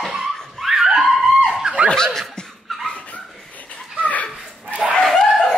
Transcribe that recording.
What?